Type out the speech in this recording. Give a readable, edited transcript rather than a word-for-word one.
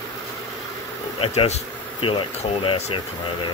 I does feel like cold ass air come out of there.